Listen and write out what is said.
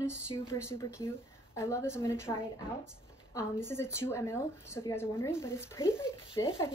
Super, super cute. I love this. I'm gonna try it out. This is a 2 ml, so if you guys are wondering, but it's pretty like thick. I